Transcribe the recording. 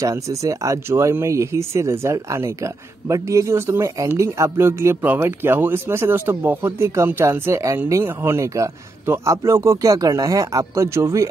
Chances है आज जोवाई में यही से रिजल्ट आने का। बट ये जो दोस्तों मैं एंडिंग आप लोगों के लिए प्रोवाइड किया हूँ, इसमें से दोस्तों बहुत ही कम चांस है एंडिंग होने का। तो आप लोगों को क्या करना है, आपका जो भी